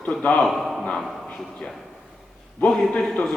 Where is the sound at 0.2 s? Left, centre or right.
Left.